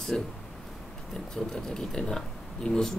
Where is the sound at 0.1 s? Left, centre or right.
Centre.